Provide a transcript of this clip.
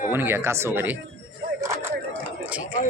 बघून घ्या कास वगैरे. ठीक आहे.